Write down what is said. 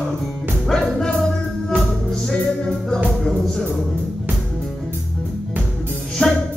Well, you never do nothing to save your doggone soul. Shake.